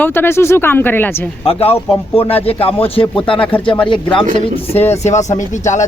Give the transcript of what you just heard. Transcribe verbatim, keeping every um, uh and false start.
તમે શું શું કામ કરેલા છે? અગાઉ પંપોના જે કામો છે, પોતાના ખર્ચે અમારી એક ગ્રામ સેવી સે- સેવા સમિતિ ચાલે.